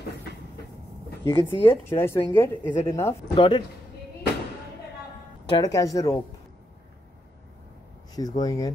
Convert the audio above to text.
You can see it? Should I swing it? Is it enough? Got it? Try to catch the rope. She's going in.